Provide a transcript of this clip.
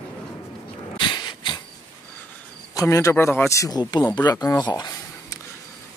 昆明这边的话，气候不冷不热，刚刚好。